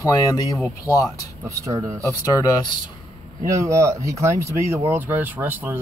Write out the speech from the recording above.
Plan, the evil plot of Sterdust. Of Sterdust. You know, he claims to be the world's greatest wrestler.